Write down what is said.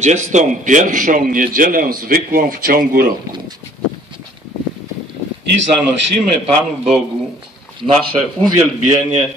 21. niedzielę zwykłą w ciągu roku. I zanosimy Panu Bogu nasze uwielbienie.